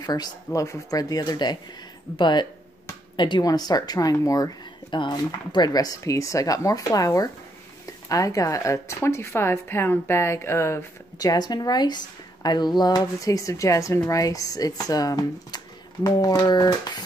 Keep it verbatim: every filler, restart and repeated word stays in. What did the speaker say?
First loaf of bread the other day, but I do want to start trying more um, bread recipes. So I got more flour. I got a twenty-five pound bag of jasmine rice. I love the taste of jasmine rice. It's um, more